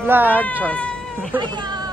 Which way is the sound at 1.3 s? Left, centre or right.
Centre.